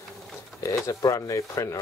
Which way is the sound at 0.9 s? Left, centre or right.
Left.